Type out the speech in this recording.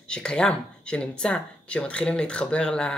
שקיים, שנמצא, כשמתחילים להתחבר.